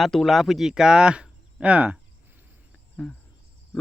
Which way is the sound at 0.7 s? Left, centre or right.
Centre.